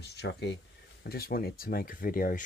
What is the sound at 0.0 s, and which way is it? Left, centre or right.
Speech, left.